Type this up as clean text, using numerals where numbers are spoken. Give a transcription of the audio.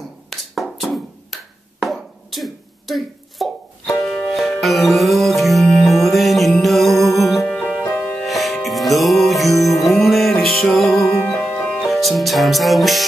2, 1, 2, 3, 4. I love you more than you know, even though you won't let it show. Sometimes I wish.